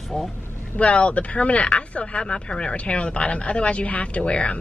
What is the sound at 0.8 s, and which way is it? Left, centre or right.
Speech, left.